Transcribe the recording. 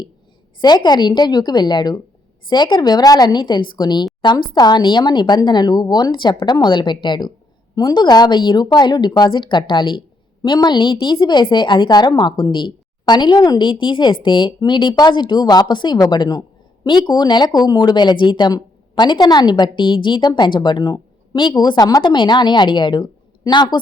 శేఖర్ ఇంటర్వ్యూకి వెళ్ళాడు. శేఖర్ వివరాలన్నీ తెలుసుకుని సంస్థ నియమ నిబంధనలు ఓనర్ చెప్పడం మొదలుపెట్టాడు. ముందుగా 1000 రూపాయలు డిపాజిట్ కట్టాలి. మిమ్మల్ని తీసివేసే అధికారం మాకుంది. పనిలో నుండి తీసేస్తే మీ డిపాజిట్ వాపసు ఇవ్వబడును. మీకు నెలకు 3000 జీతం, పనితనాన్ని బట్టి జీతం పెంచబడును. మీకు సమ్మతమేనా అని అడిగాడు. నాకు.